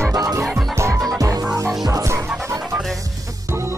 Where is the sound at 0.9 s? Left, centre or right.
Centre.